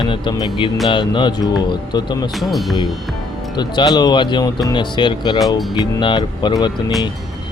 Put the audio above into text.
અને તમે ગિરનાર ન જુઓ તો તમે શું જોયું? તો ચાલો, આજે હું તમને શેર કરાવું ગિરનાર પર્વતની.